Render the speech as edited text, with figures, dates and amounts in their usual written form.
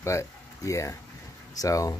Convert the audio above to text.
But yeah, so.